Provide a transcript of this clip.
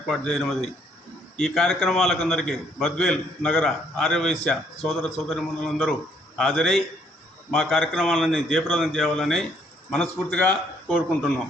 ఏర్పాటు చేయడం. ఈ కార్యక్రమాలకందరికీ బద్వేల్ నగర ఆర్యవైశ్య సోదర సోదరిమణులందరూ హాజరై మా కార్యక్రమాలన్నీ జయప్రదం చేయాలని మనస్ఫూర్తిగా కోరుకుంటున్నాం.